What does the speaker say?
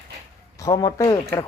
ท่อมอเตอร์ประ